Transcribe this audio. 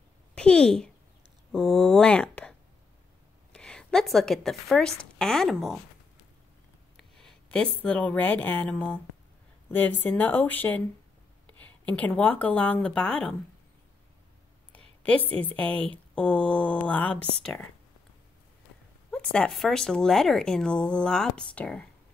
P, lamp. Let's look at the first animal. This little red animal lives in the ocean and can walk along the bottom. This is a lobster. What's that first letter in lobster?